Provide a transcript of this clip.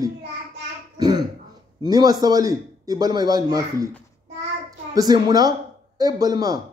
N'i ma sabali, i balima i b'a ɲuman fili. Parce que munna e balima.